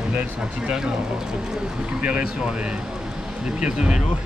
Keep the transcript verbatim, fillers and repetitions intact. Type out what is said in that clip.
Elles sont en titane, récupérées sur les, les pièces de vélo.